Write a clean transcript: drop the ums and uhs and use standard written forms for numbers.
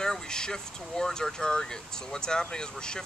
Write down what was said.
There we shift towards our target. So what's happening is we're shifting.